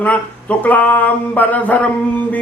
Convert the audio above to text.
శుక్లాంబరధరం.